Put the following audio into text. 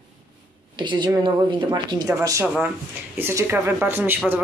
Tak jedziemy nową windą marki Winda Warszawa. I co ciekawe, bardzo mi się podoba.